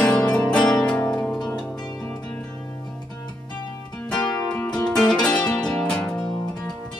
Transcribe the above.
(no speech)